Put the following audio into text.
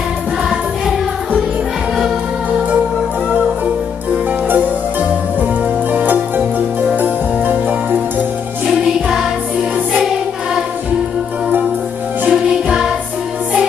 12。